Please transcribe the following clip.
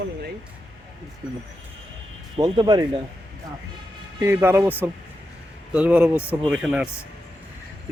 বলতে পারি না। এই 12 বছর, 10-12 বছর পর এখানে আসছি।